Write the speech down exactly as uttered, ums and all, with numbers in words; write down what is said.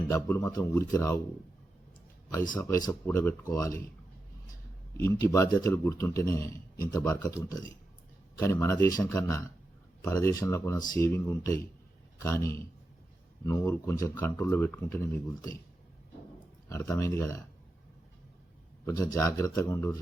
డబ్బులు మాత్రం ఊరికి రావు. పైసా పైసా కూడబెట్టుకోవాలి. ఇంటి బాధ్యతలు గుర్తుంటేనే ఇంత బరకత ఉంటుంది. కానీ మన దేశం కన్నా పరదేశంలో కొంచెం సేవింగ్ ఉంటాయి. కానీ నోరు కొంచెం కంట్రోల్లో పెట్టుకుంటేనే మిగులుతాయి. అర్థమైంది కదా? కొంచెం జాగ్రత్తగా ఉండు.